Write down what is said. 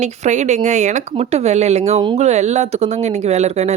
இன்றைக்கி ஃப்ரைடேங்க. எனக்கு மட்டும் வேலை இல்லைங்க, உங்களும் எல்லாத்துக்கும் தாங்க இன்றைக்கி வேலை இருக்கும். ஏன்னா